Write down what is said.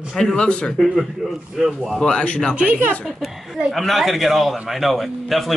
Patty loves her. Well, actually, no. Patty hates her. I'm not gonna get all of them. I know it. Definitely.